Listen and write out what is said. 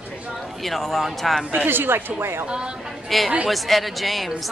You know, a long time. But because you like to wail. It was Etta James.